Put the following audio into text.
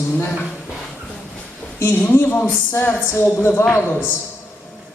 Сумне, і гнівом серце обливалось.